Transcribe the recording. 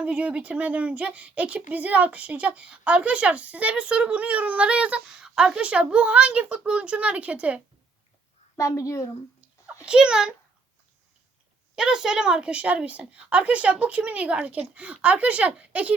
Videoyu bitirmeden önce ekip bizi de alkışlayacak. Arkadaşlar, size bir soru, bunu yorumlara yazın. Arkadaşlar, bu hangi futbolcunun hareketi? Ben biliyorum. Kim lan? Ya da söyleme, arkadaşlar bilsin. Arkadaşlar, bu kimin ilk hareketi? Arkadaşlar, ekip.